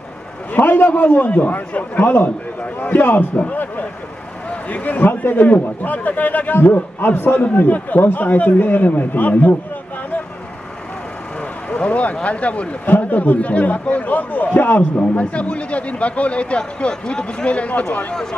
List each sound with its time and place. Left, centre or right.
0.6 s a man's voice: left
11.7 s a man's voice: left
14.8 s a man's voice: left